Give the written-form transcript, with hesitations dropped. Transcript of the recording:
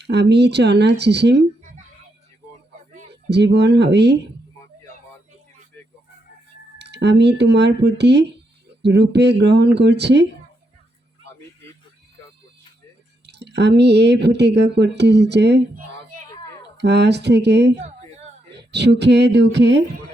আমি চনা চিসিম জীবন হাবি আমি তোমার প্রতি রূপে গ্রহণ করছি। আমি এই প্রতিজ্ঞা করতেছি যে আজ থেকে সুখে দুঃখে।